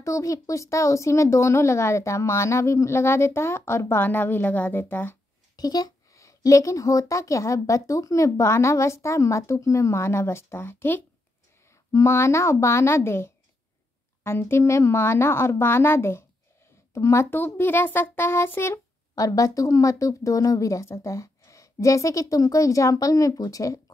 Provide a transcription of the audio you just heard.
मतूब ही पूछता है, उसी में दोनों लगा देता है, माना भी लगा देता है और बाना भी लगा देता है, ठीक है। लेकिन होता क्या है, बतूब में बाना बचता है, मतूब में माना बचता है, ठीक। माना और बाना दे, अंतिम में माना और बाना दे, तो मतूब भी रह सकता है सिर्फ, और बतूब मतूब दोनों भी रह सकता है। जैसे कि तुमको एग्जाम्पल में पूछे।